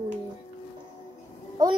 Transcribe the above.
Oh.